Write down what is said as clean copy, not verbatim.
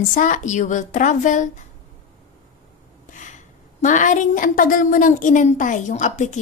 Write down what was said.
Bansa, you will travel. Maaaring ang tagal mo nang inantay yung application.